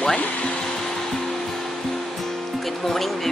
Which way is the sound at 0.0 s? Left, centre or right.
Centre.